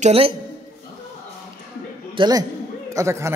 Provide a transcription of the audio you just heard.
चलें चलें, अच्छा खाना।